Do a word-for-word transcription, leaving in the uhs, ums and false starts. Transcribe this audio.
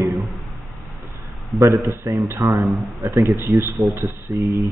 You, but at the same time, I think it's useful to see.